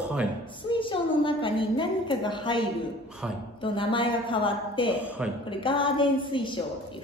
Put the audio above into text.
水晶の中に何かが入ると名前が変わって、これガーデン水晶っていう。